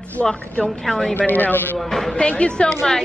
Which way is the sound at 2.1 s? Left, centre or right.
Left.